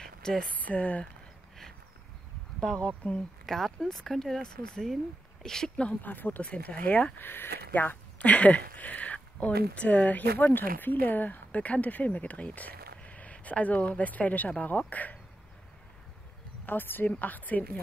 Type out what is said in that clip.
Des barocken Gartens. Könnt ihr das so sehen? Ich schicke noch ein paar Fotos hinterher. Ja. Und hier wurden schon viele bekannte Filme gedreht. Das ist also westfälischer Barock aus dem 18.